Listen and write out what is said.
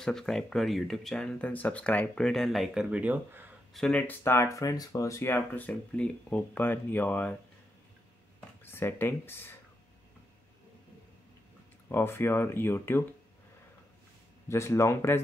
Subscribe to our YouTube channel, then subscribe to it and like our video. So let's start, friends. First you have to simply open your settings of your YouTube. Just long press.